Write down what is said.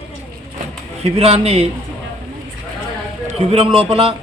శిబిరం లోపల.